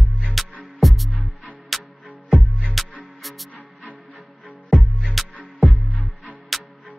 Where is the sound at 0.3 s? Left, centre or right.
Centre.